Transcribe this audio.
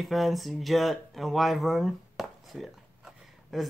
Defense, Jet, and Wyvern. So yeah, there's